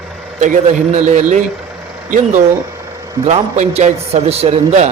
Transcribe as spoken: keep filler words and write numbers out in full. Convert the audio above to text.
ತೆಗೆದ ಹಿನ್ನೆಲೆಯಲ್ಲಿ ಇಂದು ಗ್ರಾಮ ಪಂಚಾಯತ್ ಸದಸ್ಯರಿಂದ.